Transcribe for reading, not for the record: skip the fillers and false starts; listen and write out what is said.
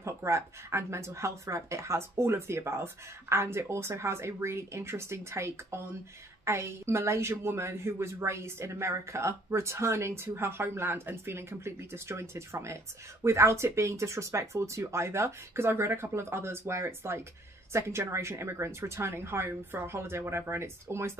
BIPOC rep and mental health rep. It has all of the above, and it also has a really interesting take on a Malaysian woman who was raised in America returning to her homeland and feeling completely disjointed from it, without it being disrespectful to either, because I've read a couple of others where it's like second generation immigrants returning home for a holiday or whatever, and it's almost